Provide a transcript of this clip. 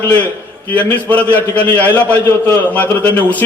की यांनीच परत या ठिकाणी यायला पाहिजे होतं, मात्र त्यांनी उशीर.